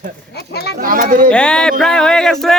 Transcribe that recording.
এই প্রায় হয়ে গেছে।